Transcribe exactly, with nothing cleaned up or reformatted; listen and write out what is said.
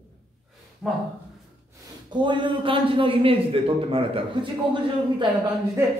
まあこういう感じのイメージで撮ってもらえたら、藤子不二雄みたいな感じで。